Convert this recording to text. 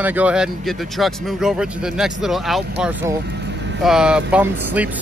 Gonna go ahead and get the trucks moved over to the next little out parcel, Bum Sleep.